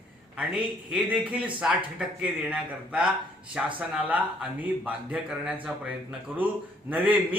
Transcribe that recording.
आणि हे देखील 60% देण्याकरता शासनाला आम्ही बाध्य करण्याचा प्रयत्न करू. नव्हे, मी.